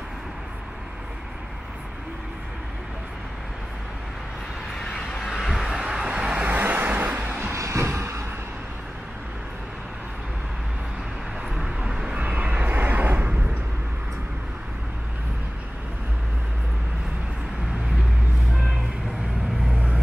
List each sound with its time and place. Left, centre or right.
5.3 s vehicle: centre
6.5 s vehicle: right
7.5 s music: right
11.6 s vehicle: centre
12.2 s vehicle: right
19.7 s vehicle: right